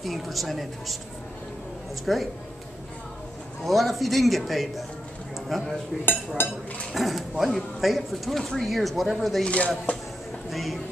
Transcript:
15% interest. That's great. Well, what if you didn't get paid back? Huh? Nice piece of property. Well, you pay it for 2 or 3 years, whatever the